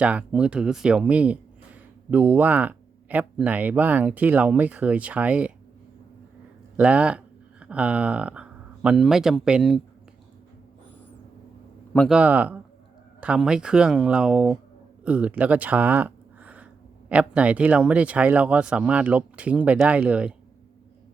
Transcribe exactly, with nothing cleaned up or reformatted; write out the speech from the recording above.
จากมือถือ Xiaomi ดูว่าแอปไหนบ้างที่เราไม่เคยใช้ และ มันไม่จำเป็น มันก็ ทำให้เครื่องเราอืดแล้วก็ช้า แอปไหนที่เราไม่ได้ใช้เราก็สามารถลบทิ้งไปได้เลย